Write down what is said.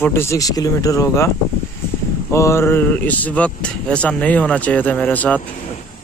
46 kilometre होगा। और इस वक्त ऐसा नहीं होना चाहिए था मेरे साथ।